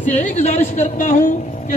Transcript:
से यही गुजारिश करता हूँ कि।